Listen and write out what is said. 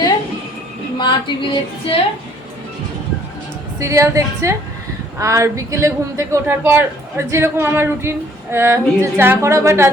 মা টিভি দেখছে, সিরিয়াল দেখছে। আর বিকেলে ঘুম থেকে ওঠার পর যেরকম আমার রুটিন হচ্ছে চা করা, বাট।